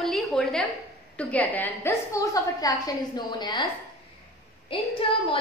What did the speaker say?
Only hold them together, and this force of attraction is known as intermolecular.